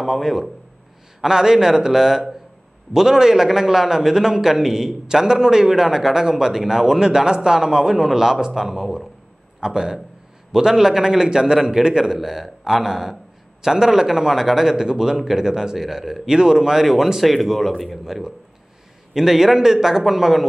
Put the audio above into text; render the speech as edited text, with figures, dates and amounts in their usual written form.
வரும். ஆனால் அதே நேரத்தில் புதனுடைய லக்னங்களான மிதுனம் கன்னி, சந்திரனுடைய வீடான கடகம் பார்த்திங்கன்னா ஒன்று தனஸ்தானமாகவும் இன்னொன்று லாபஸ்தானமாகவும் வரும். அப்போ புதன் லக்கணங்களுக்கு சந்திரன் கெடுக்கிறதில்ல, ஆனால் சந்திர லக்கணமான கடகத்துக்கு புதன் கெடுக்கத்தான் செய்கிறாரு. இது ஒரு மாதிரி ஒன் சைடு கோல் அப்படிங்கிற மாதிரி வரும். இந்த இரண்டு தகப்பன் மகன்.